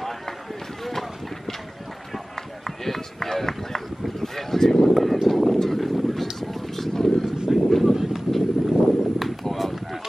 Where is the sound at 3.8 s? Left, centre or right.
Centre.